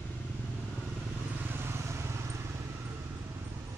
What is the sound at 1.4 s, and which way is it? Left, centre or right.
Vehicle, right.